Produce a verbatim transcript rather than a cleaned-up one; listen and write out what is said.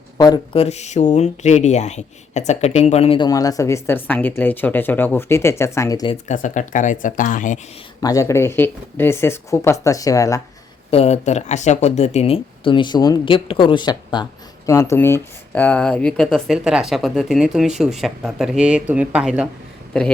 परकर शिवून रेडी आहे. याचा कटिंग पण मी तुम्हाला सविस्तर सांगितलं आहे, छोट्या छोट्या गोष्टी त्याच्यात सांगितले, कसं कट करायचं का आहे. माझ्याकडे हे ड्रेसेस खूप असतात शिवायला, तर तर अशा पद्धतीने तुम्ही शिवून गिफ्ट करू शकता किंवा तुम्ही विकत असेल तर अशा पद्धतीने तुम्ही शिवू शकता. तर हे तुम्ही पाहिलं तर हे.